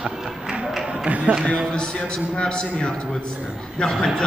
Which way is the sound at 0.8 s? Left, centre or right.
Right.